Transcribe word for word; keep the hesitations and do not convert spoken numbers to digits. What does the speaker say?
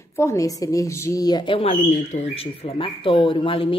Fornece energia, é um alimento anti-inflamatório, um alimento